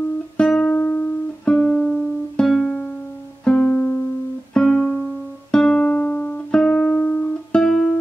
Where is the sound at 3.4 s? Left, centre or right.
Centre.